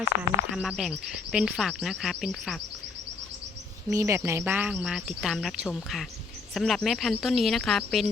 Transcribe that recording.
ชั้นนะคะมาแบ่งเป็นฝักนะคะ เป็นฝัก มีแบบไหนบ้างมาติดตามรับชมค่ะสำหรับแม่พันธุ์ต้นนี้นะคะ เป็น